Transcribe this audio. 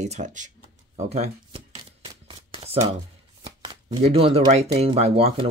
Touch. Okay? So, you're doing the right thing by walking